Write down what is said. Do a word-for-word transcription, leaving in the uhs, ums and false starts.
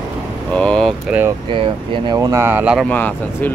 Oh, creo que tiene una alarma sensible.